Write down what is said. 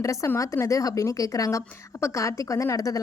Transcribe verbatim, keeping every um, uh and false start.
ட்ரெஸ்ஸை மாற்றினது அப்படின்னு கேட்குறாங்க. அப்போ கார்த்திக் வந்து நடந்ததெல்லாம்.